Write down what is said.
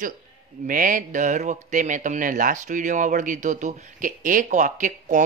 જો મેં દર વખતે, મેં તમને લાસ્ટ વિડીયોમાં પણ કીધું હતું કે એક વાક્ય.